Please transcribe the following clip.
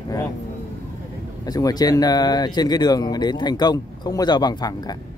Nói chung là trên cái đường đến thành công không bao giờ bằng phẳng cả.